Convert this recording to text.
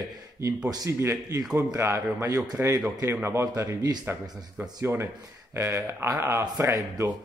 Impossibile il contrario, ma io credo che una volta rivista questa situazione a freddo,